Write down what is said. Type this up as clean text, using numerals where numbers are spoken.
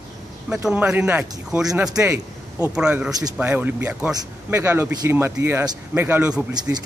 Με τον Μαρινάκη, χωρίς να φταίει ο πρόεδρος της ΠαΕ Ολυμπιακός, μεγάλο επιχειρηματίας, μεγάλο εφοπλιστής.